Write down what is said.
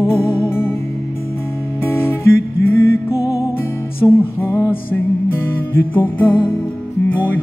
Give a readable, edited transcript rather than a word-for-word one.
粵語歌中下城，越覺得愛。